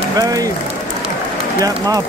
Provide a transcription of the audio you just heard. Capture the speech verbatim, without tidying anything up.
Very, yeah, my.